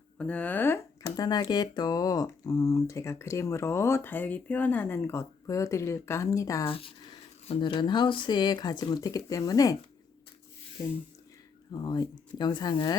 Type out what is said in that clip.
오늘 간단하게 또 제가 그림으로 다육이 표현하는 것 보여드릴까 합니다. 오늘은 하우스에 가지 못했기 때문에 영상을.